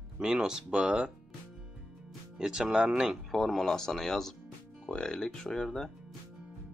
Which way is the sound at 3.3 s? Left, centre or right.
Centre.